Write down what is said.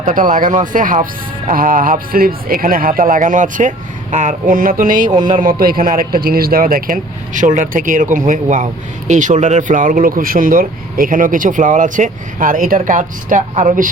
হাতাটা লাগানো আছে, half half sleeves, এখানে হাতা লাগানো আছে। আর ওড়না তো নেই, ওড়নার মতো এখানে আরেকটা জিনিস দেওয়া দেখেন, শোল্ডার থেকে এরকম হয়ে, ওয়াও, এই শোল্ডারের ফ্লাওয়ারগুলো খুব সুন্দর। এখানেও কিছু ফ্লাওয়ার আছে। আর এটার কাজটা আরও বেশি।